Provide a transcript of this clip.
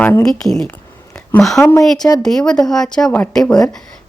रवानगी केली. महामायेच्या देवदहाच्या वाटेवर.